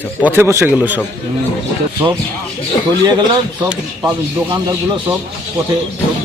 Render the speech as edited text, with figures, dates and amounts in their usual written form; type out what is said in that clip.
পথে বসে গেল সব। সব তলিয়ে গেল সব, দোকানদারগুলো সব পথে। সব।